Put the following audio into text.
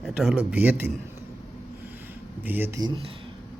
এটা হলো VA3, VA3।